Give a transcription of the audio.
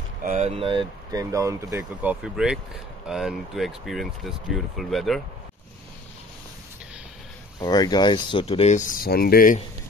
And I came down to take a coffee break and to experience this beautiful weather. Alright guys, so today is Sunday.